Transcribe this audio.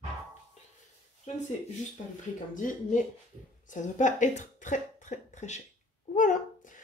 Je ne sais juste pas le prix comme dit, mais ça ne doit pas être très très très cher. Voilà.